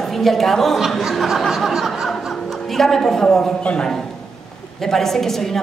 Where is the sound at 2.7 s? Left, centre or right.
Centre.